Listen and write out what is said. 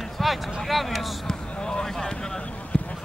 Słuchajcie, przegramy jeszcze.